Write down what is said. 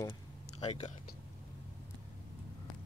I got.